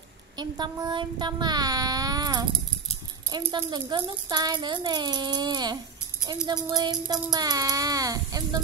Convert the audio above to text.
Em Tâm ơi, em Tâm à. Em Tâm đừng có nút tay nữa nè. Em Tâm ơi, em Tâm à. Em Tâm.